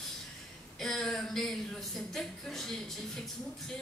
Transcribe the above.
Mais le fait est que j'ai effectivement créé